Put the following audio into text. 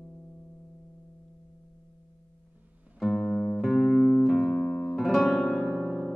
(no speech)